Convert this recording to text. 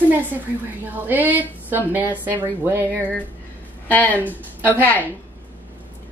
A mess everywhere, y'all. It's a mess everywhere. Okay.